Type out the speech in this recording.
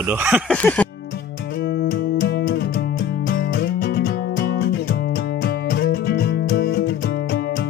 Bodoh.